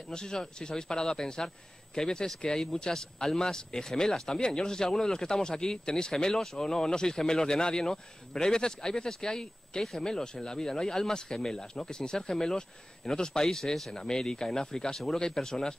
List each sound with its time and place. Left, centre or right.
0.1 s speech: centre